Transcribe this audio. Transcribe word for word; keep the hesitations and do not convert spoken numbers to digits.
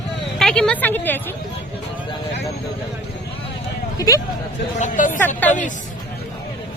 काय किंमत सांगितली याची? किती? सत्तावीस.